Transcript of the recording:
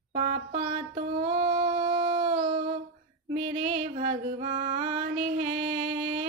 पापा तो मेरे भगवान हैं।